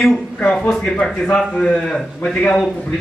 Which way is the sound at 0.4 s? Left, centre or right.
Centre.